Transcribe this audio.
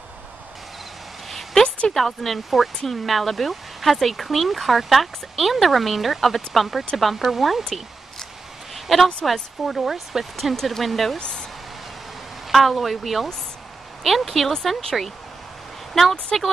This 2014 Malibu has a clean Carfax and the remainder of its bumper-to-bumper warranty. It also has four doors with tinted windows, alloy wheels, and keyless entry. Now let's take a look.